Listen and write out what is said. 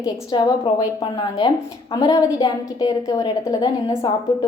எக்ஸ்ட்ராவாக ப்ரொவைட் பண்ணாங்க. அமராவதி டேம் கிட்டே இருக்க ஒரு இடத்துல தான் நின்று சாப்பிட்டு.